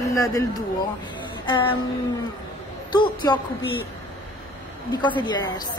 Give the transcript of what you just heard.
Del duo. Tu ti occupi di cose diverse.